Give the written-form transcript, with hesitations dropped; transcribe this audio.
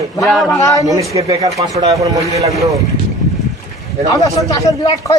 ভাঙা হয়নি। মুনিশকে বেকার 500 টাকা করে মজুরি লাগলো। আমাদের সব চাষের বিরাট ক্ষয়।